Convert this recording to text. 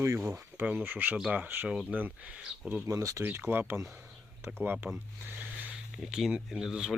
Його, певно, що ще да, ще один. Отут в мене стоїть клапан та клапан, який не дозволяє.